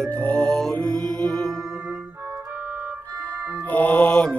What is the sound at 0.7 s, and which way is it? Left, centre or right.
Music, centre.